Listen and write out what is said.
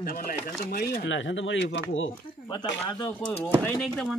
તમારે લાયસન્સ તો મળી ગયું? લાયસન્સ તો મળી ગયું પાકું હો. પણ તમારે તો કોઈ રોકાય નહીં તમને.